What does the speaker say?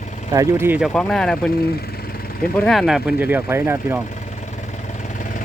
แต่อยู่ที่เจ้าของหน้านะเพิ่น เห็นผลงานนะเพิ่นจะเลือกไผนะพี่น้อง